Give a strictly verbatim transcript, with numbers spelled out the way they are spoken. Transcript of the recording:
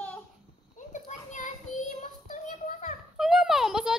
Ini tempatnya si monsternya keluar. Enggak mau.